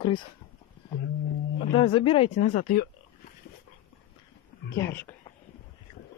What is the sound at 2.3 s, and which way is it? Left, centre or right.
Speech, left.